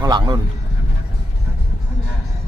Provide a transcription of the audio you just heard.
ข้างหลังนู่น